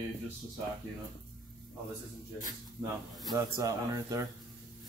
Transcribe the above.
Just a stock unit. Oh, this isn't Jay's? No, that's that one right there.